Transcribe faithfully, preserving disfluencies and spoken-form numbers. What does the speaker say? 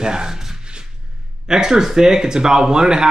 Pad. Extra thick, it's about one and a half.